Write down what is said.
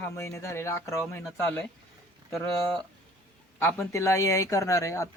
10 महिने झालेला, 11वा महिना चालू आहे. तर आपण तिला AI करणार आहे आता.